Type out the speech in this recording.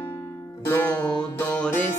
Do, do, re,